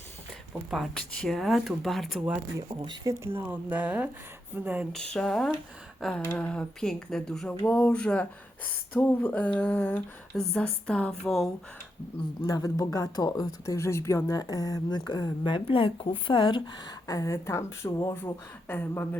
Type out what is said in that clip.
Popatrzcie, tu bardzo ładnie oświetlone wnętrze, piękne duże łoże, stół z zastawą, nawet bogato tutaj rzeźbione meble, kufer. Tam przy łożu mamy